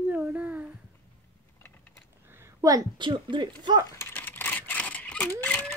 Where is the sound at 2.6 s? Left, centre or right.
Right.